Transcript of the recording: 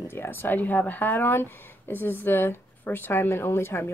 Yeah, so I do have a hat on. This is the first time and only time.